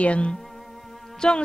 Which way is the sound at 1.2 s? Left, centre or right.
Centre.